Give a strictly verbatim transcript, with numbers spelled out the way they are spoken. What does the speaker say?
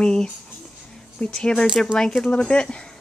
We, we tailored their blanket a little bit.